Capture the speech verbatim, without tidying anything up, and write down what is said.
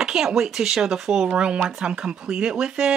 I can't wait to show the full room once I'm completed with it.